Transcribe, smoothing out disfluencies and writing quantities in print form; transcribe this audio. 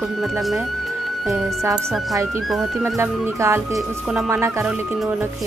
भी मतलब मैं साफ़ सफाई की बहुत ही मतलब निकाल के उसको ना मना करो, लेकिन वो ना।